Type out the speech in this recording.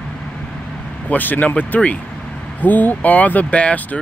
Question number 3. Who are the bastards?